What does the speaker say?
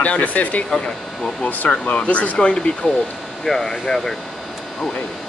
Down to 50? Okay. Yeah. We'll start low and bring it up. This is going to be cold. Yeah, I gather. Oh, hey.